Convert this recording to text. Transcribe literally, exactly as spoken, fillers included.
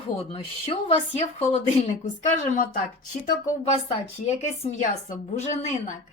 Завгодно, що у вас є в холодильнику, скажімо так, чи то ковбаса, чи якесь м'ясо, буженина.